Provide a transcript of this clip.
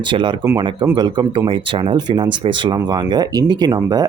எல்லாருக்கும் வணக்கம். Welcome to my channel Finance பேசலாம் வாங்க. இன்றைக்கி நம்ம